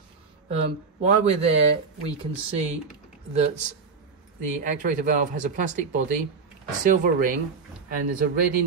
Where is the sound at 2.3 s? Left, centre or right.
Right.